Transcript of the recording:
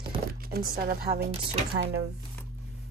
instead of having to kind of